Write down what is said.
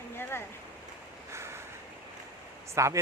อย่างเงี้ยแหละ 3